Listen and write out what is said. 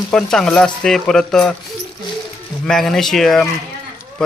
पण चांगलं असते, परत मॅग्नेशियम.